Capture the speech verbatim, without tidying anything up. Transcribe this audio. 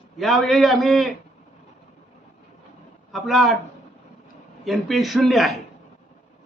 यावेळी आम्ही आपला N P A शून्य आहे.